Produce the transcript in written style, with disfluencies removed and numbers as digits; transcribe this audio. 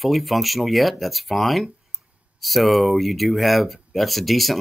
fully functional yet. That's fine. So you do have, that's a decent